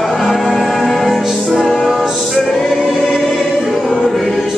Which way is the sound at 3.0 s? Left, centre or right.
Centre.